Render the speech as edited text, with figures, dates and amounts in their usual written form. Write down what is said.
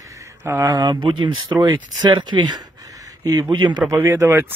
Будем строить церкви и будем проповедовать.